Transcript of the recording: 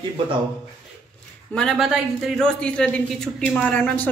ये बताओ। मैंने बताई थी तेरी रोज तीसरे दिन की छुट्टी मारा ना।